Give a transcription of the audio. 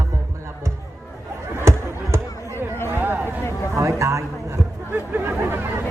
ระบบมันระบบ เอาให้ตายมึงอะ